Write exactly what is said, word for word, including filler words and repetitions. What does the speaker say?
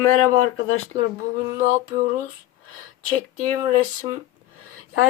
Merhaba arkadaşlar. Bugün ne yapıyoruz? Çektiğim resim yani.